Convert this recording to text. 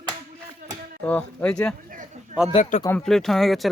তো এই যে অর্ধেকটা কমপ্লিট হয়ে গেছে।